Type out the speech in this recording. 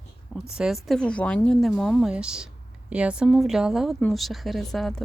Оце здивуванню нема меж. Я замовляла одну шахерезаду.